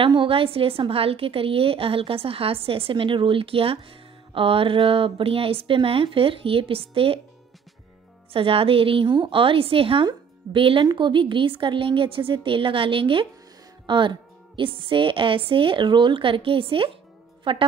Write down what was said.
गर्म होगा इसलिए संभाल के करिए। हल्का सा हाथ से ऐसे मैंने रोल किया और बढ़िया इस पे मैं फिर ये पिस्ते सजा दे रही हूँ। और इसे हम बेलन को भी ग्रीस कर लेंगे, अच्छे से तेल लगा लेंगे और इससे ऐसे रोल करके इसे।